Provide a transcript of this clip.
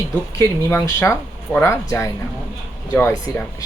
দুঃখের মীমাংসা করা যায় না। জয় শ্রীরামকৃষ্ণ।